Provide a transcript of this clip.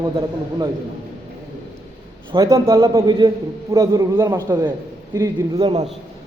দ্বারা কোনো গুনাহ হইতো না। শয়তান তো আল্লাহ পাক ওই যে পুরা রোজার মাসটা দেয়, 30 দিন রোজার মাস।